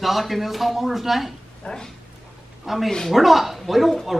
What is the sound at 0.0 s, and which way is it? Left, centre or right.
A man's voice, centre.